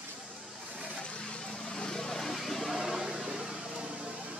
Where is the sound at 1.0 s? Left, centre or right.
Left.